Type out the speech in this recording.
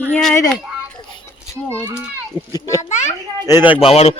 এই দেখ বাবার।